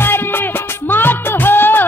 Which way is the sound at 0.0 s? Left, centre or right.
Left.